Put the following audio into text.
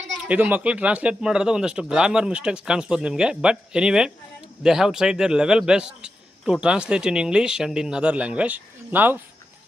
ಇದು ಮಕ್ಕಳು ಟ್ರಾನ್ಸ್ಲೇಟ್ ಮಾಡಿರೋದು. ಒಂದಷ್ಟು ಗ್ರಾಮರ್ ಮಿಸ್ಟೇಕ್ಸ್ ಕಾಣಿಸ್ಬೋದು ನಿಮಗೆ, but anyway, they have tried their level best to translate in English and in other language. ನಾವು.